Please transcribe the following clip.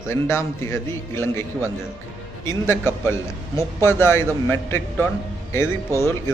2ஆம் திகதி இலங்கைக்கு வந்திருக்கு. இந்த கப்பலில் 30,000 மெட்ரிக் டன் எரிபொருள்.